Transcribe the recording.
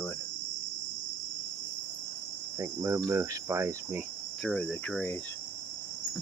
I think Moo Moo spies me through the trees.